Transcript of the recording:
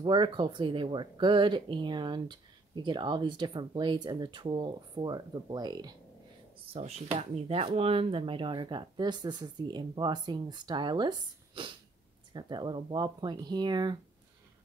Work. Hopefully they work good, and you get all these different blades and the tool for the blade. So she got me that one. Then my daughter got this. This is the embossing stylus. It's got that little ballpoint here.